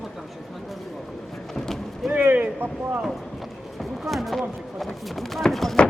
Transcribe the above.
Эй, попал. Руками, Ромчик, поднакинь. Руками поднакинь.